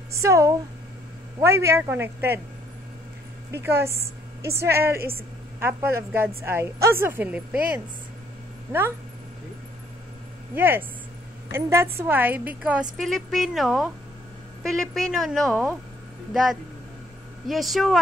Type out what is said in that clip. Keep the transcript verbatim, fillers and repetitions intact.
So, why we are connected? Because Israel is apple of God's eye, also Philippines. No? Yes. And that's why, because Filipino, Filipino know that Yeshua.